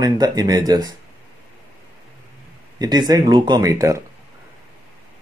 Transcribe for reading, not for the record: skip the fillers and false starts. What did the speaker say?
In the images. It is a glucometer.